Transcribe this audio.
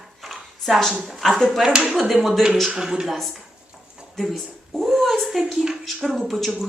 Сашенька, а тепер викладемо доріжку, будь ласка. Дивись, ось такі шкарлупочок.